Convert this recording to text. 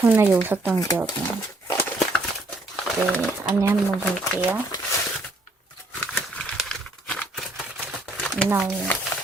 엄청나게 웃었던 기억이에요. 네, 안에 한번 볼게요. 안 나오네요.